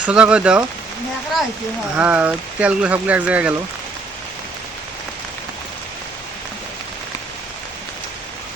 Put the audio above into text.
সোজা করে দাও। হ্যাঁ, তেলগুলো সবগুলো এক জায়গায় গেল।